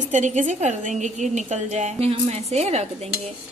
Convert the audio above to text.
इस तरीके से कर देंगे कि निकल जाए। हम ऐसे रख देंगे।